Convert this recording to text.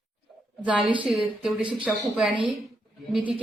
झाली तेवढी शिक्षा खूप आहे आणि मी ती.